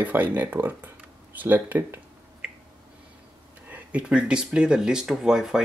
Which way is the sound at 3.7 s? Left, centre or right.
Centre.